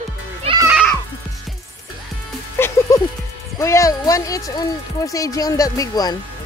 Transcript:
Kuya, one each on for Seiji on that big one.